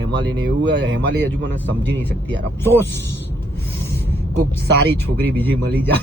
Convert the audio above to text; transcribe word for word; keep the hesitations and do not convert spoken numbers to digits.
હેમાલીને એવું, હેમાલી હજુ મને સમજી નહીં શકતી યાર. અફસોસ, કોઈક સારી છોકરી બીજી મળી જાય.